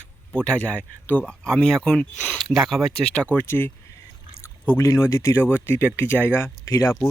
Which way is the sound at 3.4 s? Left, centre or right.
Left.